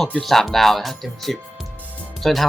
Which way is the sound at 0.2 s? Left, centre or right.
Centre.